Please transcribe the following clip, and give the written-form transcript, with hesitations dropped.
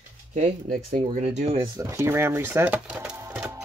Okay, next thing we're going to do is the PRAM reset.